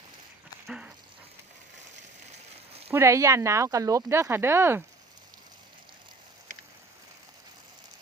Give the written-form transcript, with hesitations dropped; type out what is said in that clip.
ผู้ใดย่านหนาวก็หลบเด้อค่ะเด้อ